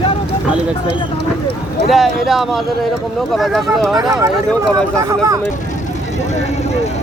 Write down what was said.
Alibag size. এটা আমাদের এরকম নৌকা বাইচ আসলে হয় না, এই নৌকা বাইচ আসলে কোনো।